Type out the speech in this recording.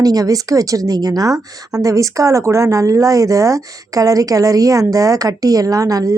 நீங்கள் விஸ்க் வச்சுருந்தீங்கன்னா அந்த விஸ்கால கூட நல்லா இதை கிளறி கிளறி அந்த கட்டியெல்லாம் நல்லா.